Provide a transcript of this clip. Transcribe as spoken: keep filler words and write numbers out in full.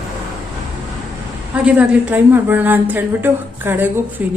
ಹಾಗಿದಾಗಲಿ try ಮಾಡ್ಬಿಡೋಣ ಅಂತ ಹೇಳ್ಬಿಟ್ಟು ಕಡೆಗೂ ಫಿನಿಶ್.